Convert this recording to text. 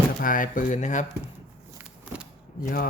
สะพายปืนนะครับ ยี่ห้อ